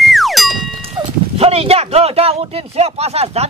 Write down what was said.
સડી ગયા ગઢા ઉઠીને છે પાછા.